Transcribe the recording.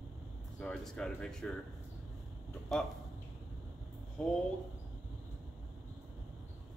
So I just got to make sure, go up, hold.